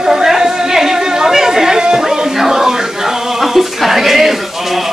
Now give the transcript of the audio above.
Yeah, you can walk in there.